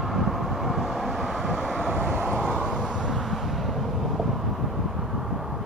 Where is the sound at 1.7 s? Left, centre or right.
Centre.